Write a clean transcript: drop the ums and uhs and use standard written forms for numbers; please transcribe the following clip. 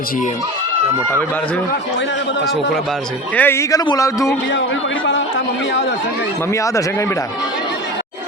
છીએ. આ મોટા ભાઈ બહાર છે, આ છોકરા બહાર છે. એ ઈ કને બોલાવતું? મમ્મી આ દર્શન કરી બેટા.